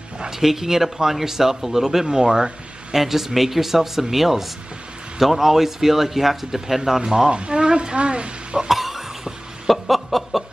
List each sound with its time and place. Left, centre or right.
0.3 s speech: centre
2.0 s speech: right
7.2 s a woman's voice: right
8.6 s cough: centre
9.7 s chuckle: centre